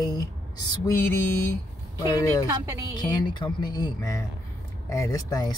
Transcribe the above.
Sweetie Candy Company. Candy Company Inc., man. Hey, this thing.